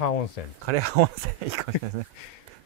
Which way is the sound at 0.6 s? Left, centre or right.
Right.